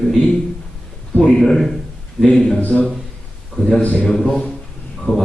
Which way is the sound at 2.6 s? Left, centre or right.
Left.